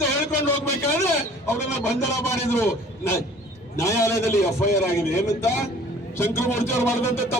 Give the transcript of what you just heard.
ಹೇಳ್ಕೊಂಡು ಹೋಗ್ಬೇಕಾದ್ರೆ ಅವರನ್ನ ಬಂಧನ ಮಾಡಿದ್ರು. ನ್ಯಾಯಾಲಯದಲ್ಲಿ FIR ಆಗಿದೆ. ಏನಂತ? ಶಂಕರಮೂರ್ತಿ ಅವರು ಮಾಡಿದಂತ.